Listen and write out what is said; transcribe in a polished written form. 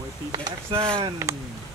1 2 3 action។